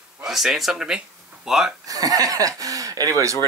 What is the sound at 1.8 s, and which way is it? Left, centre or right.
Speech, right.